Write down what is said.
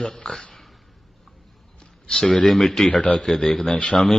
رکھ۔ سویرے مٹی ہٹا کے دیکھدا، شامیں۔